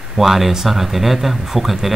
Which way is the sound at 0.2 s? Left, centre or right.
Centre.